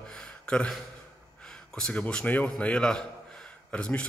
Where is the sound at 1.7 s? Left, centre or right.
Centre.